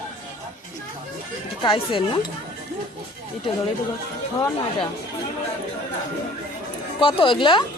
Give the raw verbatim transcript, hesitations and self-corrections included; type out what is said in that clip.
এটা কাইসেন না? এটা ধর, এটা ধর, ধর না। এটা কত এগুলা?